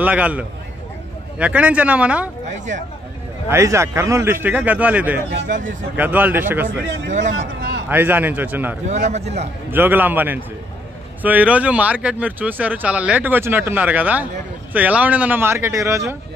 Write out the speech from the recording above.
నల్లగాళ్ళు. ఎక్కడి నుంచి అన్నా మనం? ఐజా, కర్నూలు డిస్టిక్, గద్వాల్. ఇది గద్వాల్ డిస్టిక్ వస్తుంది. ఐజా నుంచి వచ్చినారు, జోగులాంబ నుంచి. సో ఈరోజు మార్కెట్ మీరు చూశారు, చాలా లేటుగా వచ్చినట్టున్నారు కదా. సో ఎలా ఉండిందన్న మార్కెట్ ఈరోజు?